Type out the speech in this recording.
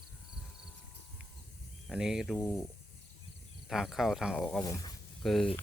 อันนี้ดู ทางเข้าทางออกครับผม คือ